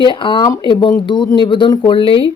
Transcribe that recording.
আম এবং দুধ নিবেদন করলেই।